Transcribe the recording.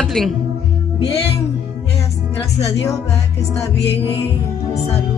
Bien, gracias a Dios, ¿verdad? Que está bien ella, de salud.